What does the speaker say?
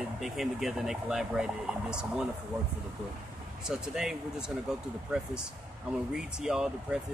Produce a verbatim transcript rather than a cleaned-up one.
They came together and they collaborated and did some wonderful work for the book. So today we're just gonna go through the preface. I'm gonna read to y'all the preface.